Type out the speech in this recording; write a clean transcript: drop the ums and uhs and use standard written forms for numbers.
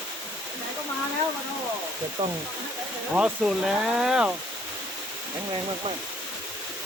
ไหนก็มาแล้วมาโน่ จะต้อง ขอสูตรแล้ว แข็งแรงมากๆ